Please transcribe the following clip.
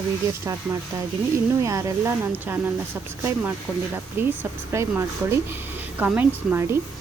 Video start ಮಾಡ್ತಾ ಇದ್ದೀನಿ. ಇನ್ನೂ ಯಾರೆಲ್ಲ ನನ್ನ ಚಾನಲ್ನ ಸಬ್ಸ್ಕ್ರೈಬ್ ಮಾಡ್ಕೊಂಡಿಲ್ಲ, ಪ್ಲೀಸ್ ಸಬ್ಸ್ಕ್ರೈಬ್ ಮಾಡ್ಕೊಳ್ಳಿ, ಕಮೆಂಟ್ಸ್ ಮಾಡಿ.